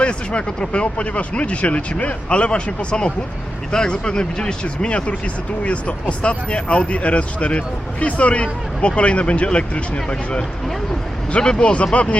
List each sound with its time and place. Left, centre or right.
0.0 s speech: left